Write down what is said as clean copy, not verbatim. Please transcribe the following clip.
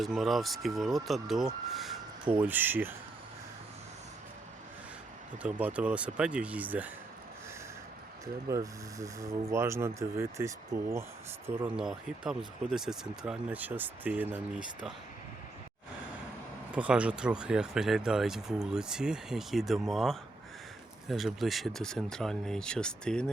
Моравські ворота до Польщі. Тут так багато велосипедів їздить. Треба уважно дивитись по сторонах. І там знаходиться центральна частина міста. Покажу трохи, як виглядають вулиці, які дома. Це вже ближче до центральної частини.